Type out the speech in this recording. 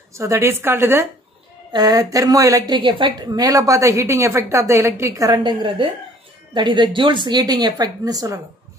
So that is called the thermo electric effect. மேலே பார்த்த heating effect of the electric கரண்ட்டுங்கிறது that is the Joule's heating எஃபெக்ட்னு சொல்லலாம்.